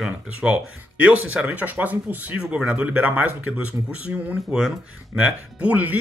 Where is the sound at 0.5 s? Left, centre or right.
Right.